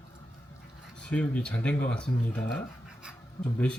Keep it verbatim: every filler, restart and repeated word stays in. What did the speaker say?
수육이 잘 된 것 같습니다. 좀 몇